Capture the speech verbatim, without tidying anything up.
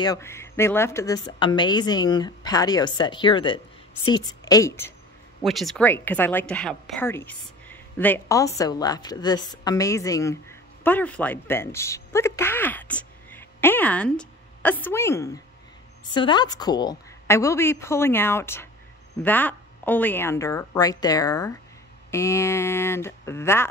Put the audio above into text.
They left this amazing patio set here that seats eight, which is great 'cause I like to have parties. They also left this amazing butterfly bench. Look at that. And a swing. So that's cool. I will be pulling out that oleander right there and that.